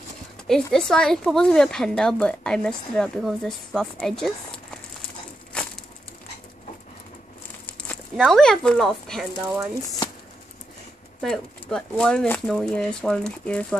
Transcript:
Is this one is supposed to be a panda, but I messed it up because there's rough edges. Now we have a lot of panda ones. But one with no ears, one with ears, one.